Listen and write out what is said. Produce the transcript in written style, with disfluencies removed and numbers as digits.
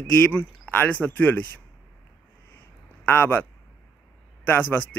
Geben, alles natürlich. Aber das, was